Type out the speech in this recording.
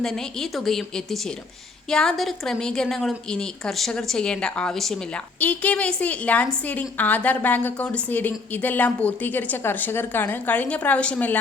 തന്നെ ഈ തുകയും എത്തിച്ചേരും. യാതൊരു ക്രമീകരണങ്ങളും ഇനി കർഷകർ ചെയ്യേണ്ട ആവശ്യമില്ല. eKYC, land seeding, Aadhaar bank account seeding ഇതെല്ലാം പൂർത്തീകരിച്ച കർഷകർക്കാണ് കഴിഞ്ഞ പ്രാവശ്യമെല്ലാം.